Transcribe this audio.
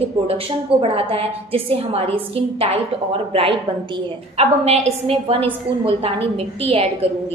Production को बढ़ाता है, जिससे हमारी स्किन टाइट और ब्राइट बनती है। अब मैं इसमें 1 स्पून मुल्तानी मिट्टी ऐड करूंगी।